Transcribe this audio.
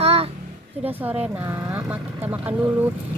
Sudah sore nak, kita makan dulu.